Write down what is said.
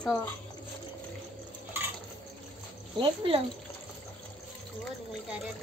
Lihat belum?